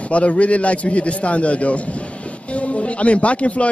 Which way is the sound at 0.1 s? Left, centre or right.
Left.